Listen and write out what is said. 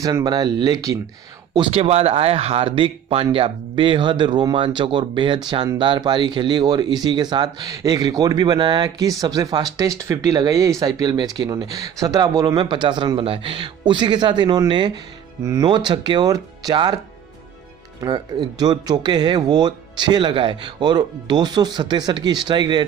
Run बनाए। लेकिन उसके बाद आए हार्दिक पांड्या, बेहद रोमांचक और बेहद शानदार पारी खेली और इसी के साथ एक रिकॉर्ड भी बनाया कि सबसे फास्टेस्ट 50 लगाई है इस आईपीएल मैच की। इन्होंने 17 बॉलों में 50 रन बनाए। उसी के साथ इन्होंने 9 छक्के और 4 जो चौके हैं वो 6 लगाए और 267 की स्ट्राइक रेट।